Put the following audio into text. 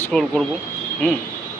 Scroll করব।